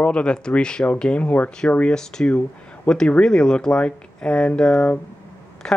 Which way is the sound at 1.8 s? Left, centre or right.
Centre.